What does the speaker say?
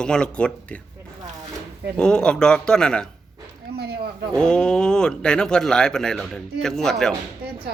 มรกตติ เป็นหวานเป็น โอ้ ออกดอกต้นนั่นน่ะ เอ้ย มื้อนี้ออกดอก โอ้ ได้นำเพิ่นหลายปานใดแล้วเดี๋ยวนี้ จักงวดแล้ว ตื่นเช้า